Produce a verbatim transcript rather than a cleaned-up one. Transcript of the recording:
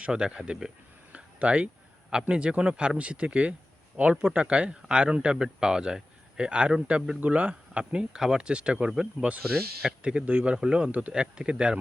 দেখা দেবে। তাই আপনি যে কোনো ফার্মেসি থেকে অল্প টাকায় আয়রন ট্যাবলেট পাওয়া যায়, এই আয়রন ট্যাবলেটগুলো আপনি খাবার চেষ্টা করবেন বছরে এক থেকে দুইবার হলেও অন্তত এক থেকে দেড়।